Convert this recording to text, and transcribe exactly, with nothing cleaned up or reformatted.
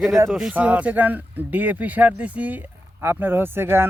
এখানে তো সার দিছি হচ্ছে গান ডিএপি সার দিছি, আপনার হচ্ছে গান।